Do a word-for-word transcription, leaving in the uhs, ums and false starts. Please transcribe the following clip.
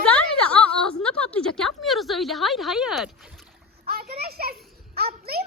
Güzel mi de? Aa, ağzında patlayacak. Yapmıyoruz öyle. Hayır hayır. Arkadaşlar atlayayım.